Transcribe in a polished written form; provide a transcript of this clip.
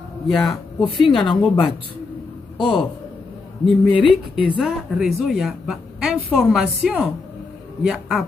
Ya kofinga nango bato. Or numérique eza réseau ya bainformation ya.